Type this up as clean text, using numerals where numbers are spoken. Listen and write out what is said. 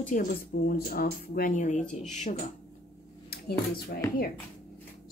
Tablespoons of granulated sugar in this right here.